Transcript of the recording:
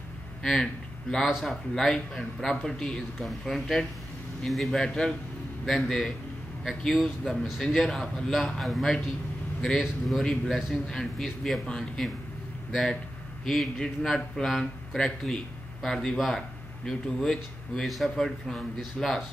and loss of life and property is confronted in the battle, then they accuse the Messenger of Allah Almighty, grace, glory, blessings and peace be upon him, that he did not plan correctly for the war, due to which we suffered from this loss.